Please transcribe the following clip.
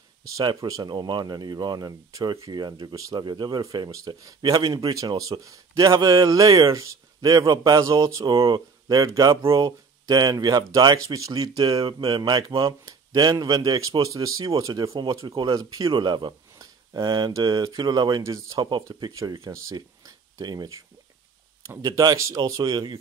Cyprus and Oman and Iran and Turkey and Yugoslavia. They're very famous there. We have in Britain also. They have a layer of basalt or layered gabbro. Then we have dikes which lead the magma. Then when they're exposed to the seawater, they form what we call as pillow lava. And pillow lava in the top of the picture, you can see the image. The dikes also, you